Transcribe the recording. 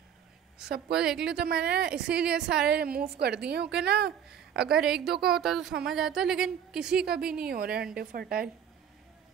सबको देख ली तो मैंने इसीलिए सारे रिमूव कर दिए, क्योंकि ना अगर एक दो का होता तो समझ आता, लेकिन किसी का भी नहीं हो रहे अंडे फर्टाइल।